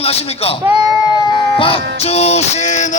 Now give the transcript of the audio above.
아십니까? 네! 박주신은.